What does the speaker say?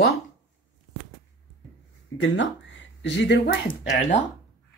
قلنا جذر واحد على.